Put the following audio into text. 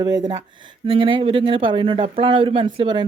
വേദന എന്നിങ്ങനെ ഇവരിങ്ങനെ പറയുന്നുണ്ട്. അപ്പോഴാണ് അവർ മനസ്സിൽ പറയുന്നത്.